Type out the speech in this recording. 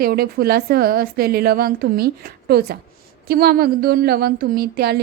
तेवढे फुलासह असलेले लवंग तुम्ही टोचा किंवा मग 2 लवंग तुम्ही त्या.